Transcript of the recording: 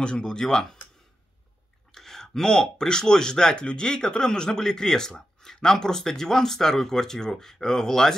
Нужен был диван. Но пришлось ждать людей, которым нужны были кресла. Нам просто диван в старую квартиру влазил.